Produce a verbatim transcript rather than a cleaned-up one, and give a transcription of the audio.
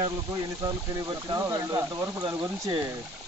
ఎన్నిసార్లు తెలియపరిచినా వీళ్ళు ఇంతవరకు దాని గురించి.